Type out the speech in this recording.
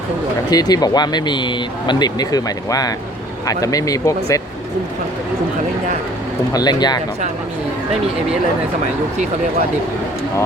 เครื่องยนต์ ที่บอกว่าไม่มีมันดิบนี่คือหมายถึงว่าอาจจะไม่มีพวกเซ็ต คุมคันเร่งยาก คุมคันเร่งยากเนาะ ใช่ไม่มี ABS เลยในสมัยยุคที่เขาเรียกว่าดิบ อ๋อ